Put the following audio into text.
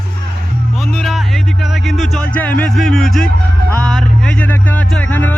বন্ধুরা, এই দিকটাতে কিন্তু চলছে এমএসবি মিউজিক। আর এই যে দেখতে পাচ্ছ এখানে।